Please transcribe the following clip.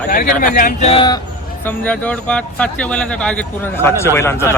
Target म्हणजे आमच्या समजा जवळपास 700 बैलांचा टार्गेट पूर्ण झाला. 700 बैलांचा.